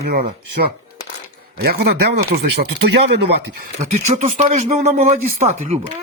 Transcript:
Мілана, все. А як вона, де вона то знайшла? То я винуватий. Та ти чого то ставиш, би вона могла дістати, Люба?